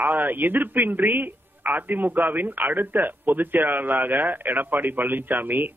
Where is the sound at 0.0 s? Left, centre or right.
Right.